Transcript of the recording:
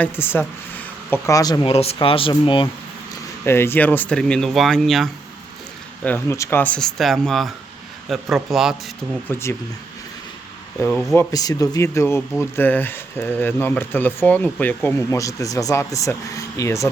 Покажемо, розкажемо. Є розтермінування, гнучка система проплат і тому подібне. В описі до відео буде номер телефону, по якому можете зв'язатися і задати.